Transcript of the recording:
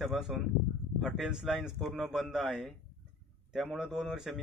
पासून hotels lines पूर्ण बंद आहे, त्यामुळं 2 वर्ष मी.